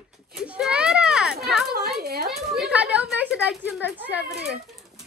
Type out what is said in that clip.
Espera! Calma. E cadê o beijo da Dinda de abrir?